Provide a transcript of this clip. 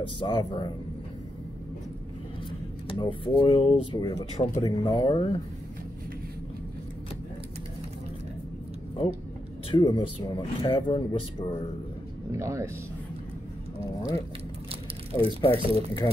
Sovereign. No foils, but we have a Trumpeting Gnar. Oh, two in this one, a Cavern Whisperer. Nice. All right. Oh, these packs are looking kind